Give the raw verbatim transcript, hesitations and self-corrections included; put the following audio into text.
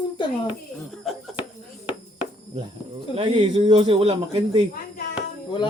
Tanga. Wala. Lagi, seryoso, wala makindi. Wala.